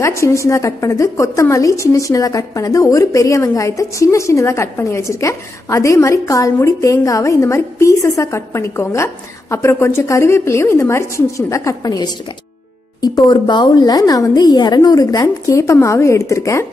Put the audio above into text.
சின்ன சின்னதாக கட் பண்ணது, கொத்தமல்லி சின்ன சின்னதாக கட் பண்ணது, ஒரு பெரிய வெங்காயத்தை சின்ன சின்னதாக கட் பண்ணி வச்சிருக்கேன். அதே மாதிரி கால் மூடி தேங்காவை இந்த மாதிரி பீசஸாக கட் பண்ணிக்கோங்க. அப்புறம் கொஞ்சம் கருவேப்பிலையும் இந்த மாதிரி சின்ன சின்னதாக கட் பண்ணி வச்சிருக்கேன். இப்போ ஒரு பவுலில் நான் வந்து 200 கிராம் கேப்ப மாவு எடுத்திருக்கேன்.